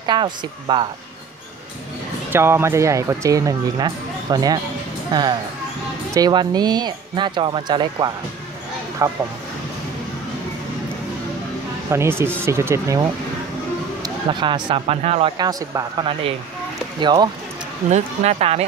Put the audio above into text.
3,590 บาท จอมันจะใหญ่กว่า J1 อีกนะ ตัวเนี้ยJ1 นี้หน้าจอมันจะเล็กกว่า ครับผม ตอนนี้ 4.7 นิ้ว ราคา 3,590 บาทเท่านั้นเอง เดี๋ยว นึกหน้าตาไม่